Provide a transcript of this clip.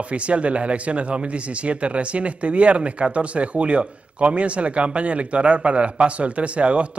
Oficial de las elecciones 2017, recién este viernes 14 de julio comienza la campaña electoral para las PASO del 13 de agosto.